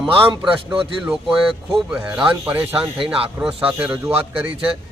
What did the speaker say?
તમામ પ્રશ્નોથી લોકોએ ખૂબ હેરાન પરેશાન થઈને આક્રોશ સાથે રજૂઆત કરી છે.